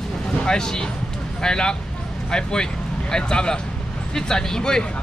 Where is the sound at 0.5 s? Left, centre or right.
Centre.